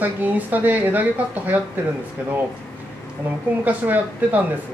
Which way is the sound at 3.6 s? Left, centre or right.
Right.